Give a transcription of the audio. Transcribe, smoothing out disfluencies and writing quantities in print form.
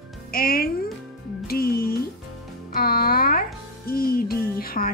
N D R E D.